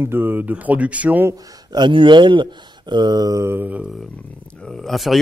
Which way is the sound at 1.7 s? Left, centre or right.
Right.